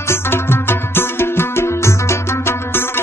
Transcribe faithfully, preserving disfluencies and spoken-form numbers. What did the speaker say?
(no speech)